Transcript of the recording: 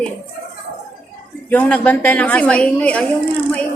Yung nagbantay ng Kasi aso. maingay. Ayaw niya ng maingay.